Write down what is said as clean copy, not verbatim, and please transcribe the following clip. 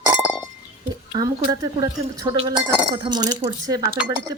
আম কুড়াতে কুড়াতে ছোটোবেলাকার কথা মনে পড়ছে। বাপের বাড়িতে।